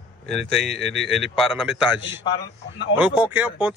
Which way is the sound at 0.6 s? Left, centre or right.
Right.